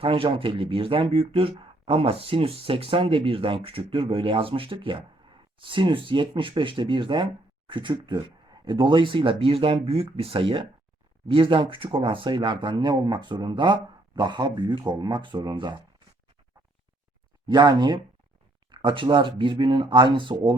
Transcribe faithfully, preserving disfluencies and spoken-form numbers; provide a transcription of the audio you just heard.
Tanjant elli birden büyüktür. Ama sinüs seksen de birden küçüktür. Böyle yazmıştık ya. Sinüs yetmiş beş de birden küçüktür. E, dolayısıyla birden büyük bir sayı birden küçük olan sayılardan ne olmak zorunda? Daha büyük olmak zorunda. Yani açılar birbirinin aynısı olmak